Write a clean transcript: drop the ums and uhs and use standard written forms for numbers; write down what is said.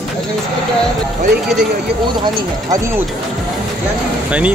अच्छा, इसका क्या है? और एक ये देखिए, ये ऊद हनी है, हनी ऊद, यानी हनी।